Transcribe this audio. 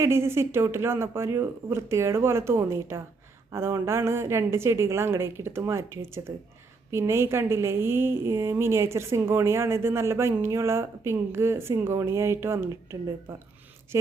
ചെടി സിറ്റ് ഔട്ടിൽ വന്നപ്പോൾ ഒരു വൃത്തികേട് പോലെ തോന്നിയിട്ടാ. അതുകൊണ്ടാണ് രണ്ട് ചെടികൾ അങ്ങടേക്ക് എടുത്ത് മാറ്റി വെച്ചത്. പിന്നെ ഈ കണ്ടില്ലേ, ഈ മിനിയേച്ചർ സിങ്കോണിയാണ്. ഇത് നല്ല ഭംഗിയുള്ള പിങ്ക് സിങ്കോണിയായിട്ട് വന്നിട്ടുണ്ട് ഇപ്പം.